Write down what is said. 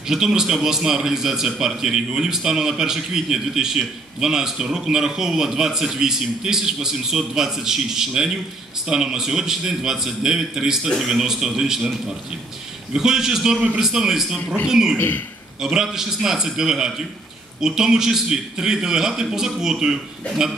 Житомирська обласна організація партії регіонів станом на 1 квітня 2012 року нараховувала 28 826 членів, станом на сьогоднішній день 29 391 член партії. Виходячи з норми представництва, пропоную обрати 16 делегатів, у тому числі 3 делегати поза квотою на